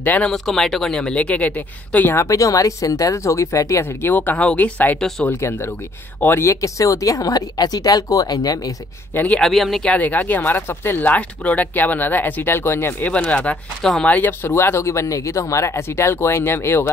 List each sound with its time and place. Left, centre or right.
0.3 s a woman's voice: centre; by 2.1 s left
2.1 s speech: left
4.0 s speech: left
4.4 s speech: left
5.4 s speech: left
6.4 s speech: left
9.4 s speech: centre
9.8 s speech: left
11.1 s speech: left
13.0 s speech: left
14.4 s speech: left